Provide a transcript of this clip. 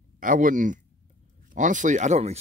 I wouldn't, honestly, I don't